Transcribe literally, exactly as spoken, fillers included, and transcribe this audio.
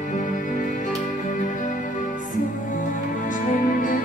Somos.